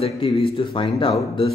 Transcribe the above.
Objective is to find out the